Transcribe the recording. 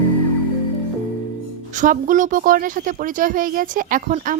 সবগুলো উপকরণের সাথে পরিচয় হয়ে গেছে। এখন।